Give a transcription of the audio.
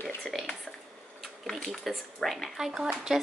Today, so I'm gonna eat this right now. I got just